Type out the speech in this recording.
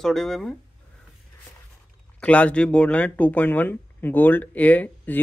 Audio में class D board line 2.1 gold A।